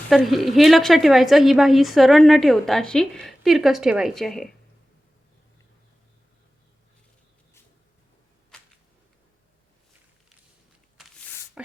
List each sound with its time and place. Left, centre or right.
0.1 s a woman's voice: centre
11.0 s a sound: centre
11.6 s beatboxing: centre